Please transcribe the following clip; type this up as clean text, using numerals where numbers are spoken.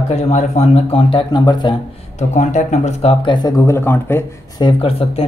जो हमारे फ़ोन में कॉन्टैक्ट नंबर्स हैं, तो कॉन्टैक्ट नंबर्स का आप कैसे गूगल अकाउंट पे सेव कर सकते हैं।